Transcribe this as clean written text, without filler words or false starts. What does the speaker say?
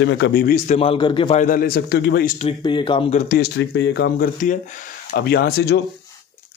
में कभी भी इस्तेमाल करके फ़ायदा ले सकते हो कि भाई इस ट्रिक पे ये काम करती है, इस ट्रिक पे ये काम करती है। अब यहाँ से जो